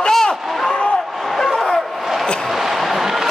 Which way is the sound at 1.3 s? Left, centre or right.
Centre.